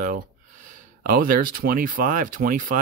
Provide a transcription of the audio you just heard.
So, oh, there's 25. 25.